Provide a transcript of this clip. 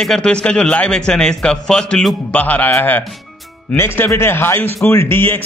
लेकर, तो इसका जो लाइव एक्शन है इसका फर्स्ट लुक बाहर आया है। नेक्स्ट अपडेट है high school DX।